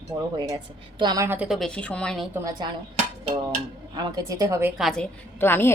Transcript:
বড় হয়ে গেছে। তো আমার হাতে তো বেশি সময় নেই, তোমরা জানো, তো আমাকে যেতে হবে কাজে। তো আমি।